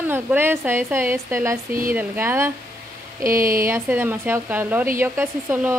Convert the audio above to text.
No es gruesa, esa es tela así delgada. Hace demasiado calor y yo casi solo